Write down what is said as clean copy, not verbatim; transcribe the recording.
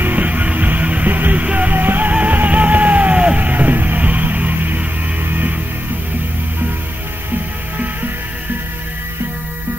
(no speech)